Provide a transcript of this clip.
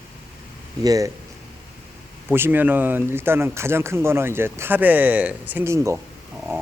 이게 보시면은 일단은 가장 큰 거는 이제 top에 생긴 거.